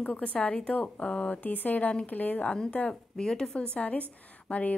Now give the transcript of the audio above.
ఇంకొక శారీతో తీసేయడానికి లేదు, అంత బ్యూటిఫుల్ శారీస్. మరి.